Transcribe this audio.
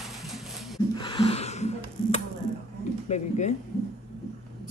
Baby, good?